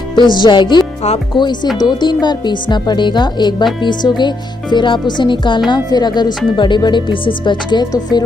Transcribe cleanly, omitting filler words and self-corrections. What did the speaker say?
पिस जाएगी। आपको इसे 2-3 बार पीसना पड़ेगा। एक बार पीसोगे फिर आप उसे निकालना, फिर अगर उसमें बड़े बड़े पीसेस बच गए तो फिर।